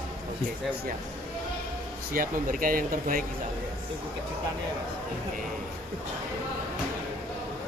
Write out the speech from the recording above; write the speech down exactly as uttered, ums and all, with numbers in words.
Oke, Saya siap. Siap memberikan yang terbaik insya Allah. Tunggu kejutannya, Mas. Oke.